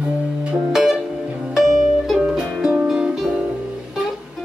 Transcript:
(no speech)